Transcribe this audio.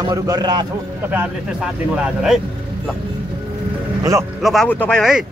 कामहरू गरिरहेको छौँ, तपाईँहरूले चाहिँ साथ दिनु होला हजुर है। ल ल ल बाबु तपाईँ है।